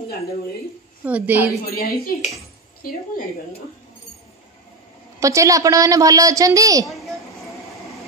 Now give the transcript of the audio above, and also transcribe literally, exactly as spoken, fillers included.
ଓ ଦେଇ। ବଢିଆ ହେଇଛି କ୍ଷୀର, କଣ ଜାଣିପାରୁନ? ପଚାରିଲୁ, ଆପଣମାନେ ଭଲ ଅଛନ୍ତି?